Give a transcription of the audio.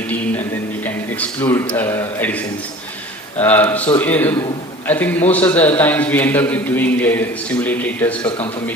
18, and then you can exclude Addison's. So I think most of the times we end up with doing a stimulatory test for confirmation.